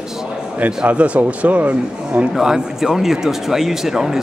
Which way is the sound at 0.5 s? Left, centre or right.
Right.